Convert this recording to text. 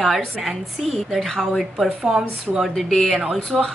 hours and see that how it performs throughout the day and also